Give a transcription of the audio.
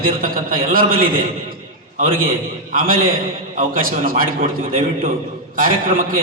ಇರ್ತಕ್ಕಂಥ ಎಲ್ಲರ ಬಳಿ ಇದೆ. ಅವರಿಗೆ ಆಮೇಲೆ ಅವಕಾಶವನ್ನು ಮಾಡಿಕೊಡ್ತೀವಿ. ದಯವಿಟ್ಟು ಕಾರ್ಯಕ್ರಮಕ್ಕೆ.